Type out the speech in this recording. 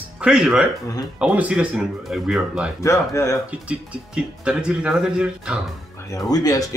Crazy, right? Mm-hmm. I want to see this in real life. Yeah. Yeah, we'll be